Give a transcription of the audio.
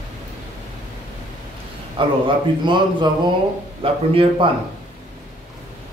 Alors rapidement, nous avons la première panne.